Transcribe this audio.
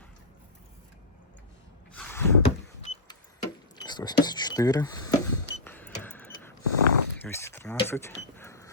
184, 213.